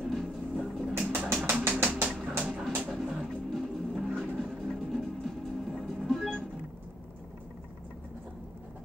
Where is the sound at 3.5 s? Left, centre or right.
Centre.